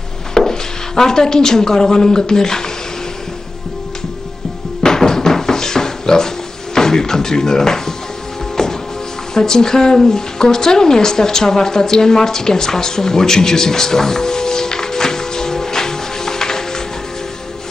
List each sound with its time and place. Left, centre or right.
0.3 s speech: centre
4.8 s a sound: centre
8.6 s music: centre
9.3 s a woman's voice: left